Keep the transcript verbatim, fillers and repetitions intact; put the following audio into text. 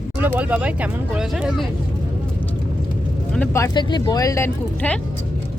বল বাবাই, কেমন করেছে? মানে perfectly boiled and cooked. হ্যাঁ।